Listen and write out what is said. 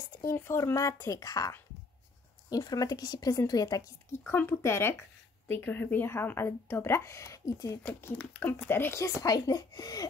Jest informatyka. Informatyka się prezentuje taki komputerek. Tutaj trochę wyjechałam, ale dobra. I taki komputerek jest fajny.